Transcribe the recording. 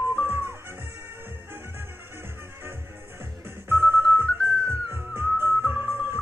(no speech)